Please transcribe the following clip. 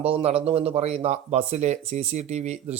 സംഭവം നടന്നുവെന്ന് പറയുന്ന ബസ്സിലെ CCTV.